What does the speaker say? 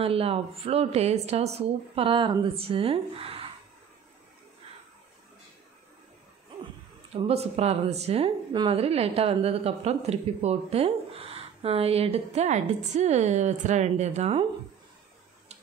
இல்லை, அவ்வளோ டேஸ்ட்டாக சூப்பராக இருந்துச்சு. ரொம்ப சூப்பராக இருந்துச்சு. இந்த மாதிரி லைட்டாக வந்ததுக்கப்புறம் திருப்பி போட்டு எடுத்து அடித்து வச்சிட வேண்டியதுதான்.